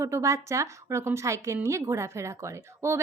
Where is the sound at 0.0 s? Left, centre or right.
Right.